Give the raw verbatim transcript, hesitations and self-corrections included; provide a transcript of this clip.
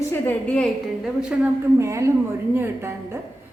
Ready ആയിട്ടുണ്ട്. പക്ഷെ നമുക്ക് മേലെ മൊരിഞ്ഞ് കിട്ടാനുണ്ട്.